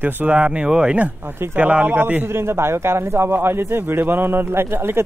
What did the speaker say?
त्यो सुधार्ने हो होइन। ठिक छ, त्यसलाई अलिकति सुध्रिन्छ भाइको कारणले चाहिँ अब अहिले चाहिँ भिडियो बनाउनलाई चाहिँ अलिकति।